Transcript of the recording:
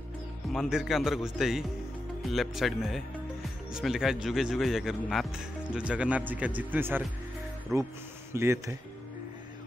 मंदिर के अंदर घुसते ही लेफ्ट साइड में है, जिसमें लिखा है जुगे जुगे जगन्नाथ, जो जगन्नाथ जी का जितने सारे रूप लिए थे।